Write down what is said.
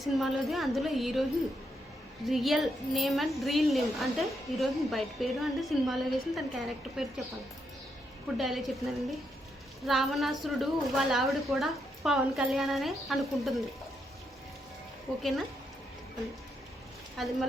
సినిమాలోది. అందులో heroine real name and real name అంటే హీరోయిన్ బయట పేరు అంటే సినిమాలో వేసిన తన క్యారెక్టర్ పేరు చెప్పాలి. ఇప్పుడు డైలాగ్ చెప్తున్నానండి. రావణాసురుడు వాళ్ళ ఆవిడ కూడా పవన్ కళ్యాణ్ అనే అనుకుంటుంది. ఓకేనా? అది మళ్ళీ.